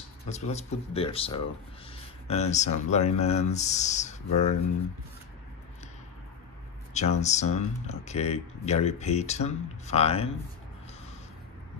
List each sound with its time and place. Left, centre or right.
0.3 s speech: centre
6.9 s speech: centre